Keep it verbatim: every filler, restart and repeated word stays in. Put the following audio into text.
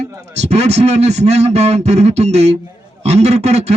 Sports లోనే స్నేహభావం పెరుగుతుంది. అందరూ కూడా.